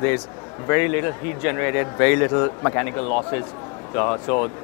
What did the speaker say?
There's very little heat generated, very little mechanical losses. So